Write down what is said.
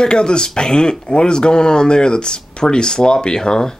Check out this paint. What is going on there? That's pretty sloppy, huh?